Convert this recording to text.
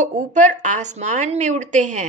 ऊपर आसमान में उड़ते हैं।